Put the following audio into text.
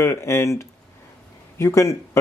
And you can